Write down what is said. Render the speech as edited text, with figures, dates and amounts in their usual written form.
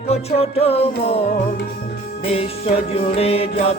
ছোট মন, বিশ্ব জুড়ে যত।